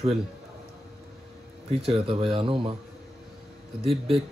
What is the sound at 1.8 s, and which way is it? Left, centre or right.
Speech, right.